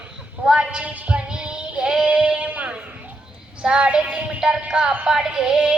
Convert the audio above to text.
वाची फणी घे माय, 3.5 मीटर कापड घे.